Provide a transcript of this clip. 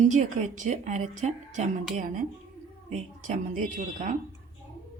ഇഞ്ചിയൊക്കെ വെച്ച് അരച്ച ചമ്മന്തിയാണ്. ചമ്മന്തി വെച്ച് കൊടുക്കാം.